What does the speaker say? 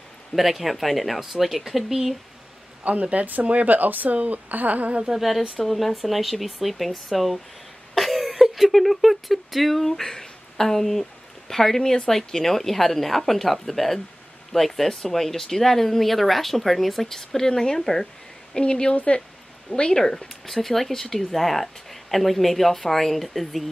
But I can't find it now. So like it could be on the bed somewhere, but also the bed is still a mess and I should be sleeping, so I don't know what to do. Part of me is like, you know what, you had a nap on top of the bed like this, so why don't you just do that? And then the other rational part of me is like, just put it in the hamper and you can deal with it later. So I feel like I should do that. And like maybe I'll find the